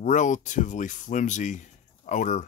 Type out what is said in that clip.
Relatively flimsy outer